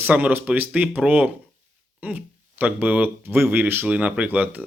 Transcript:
Саме розповісти про, ну, так би от ви вирішили, наприклад,